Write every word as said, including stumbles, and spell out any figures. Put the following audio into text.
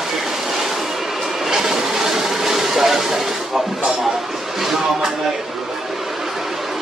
No, ma non è che.